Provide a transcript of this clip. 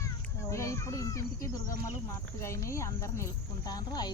ఇక ఇప్పుడు ఇంటింటికి దుర్గమ్మలు మస్తుగా అయినాయి, అందరు నిలుపుకుంటారు.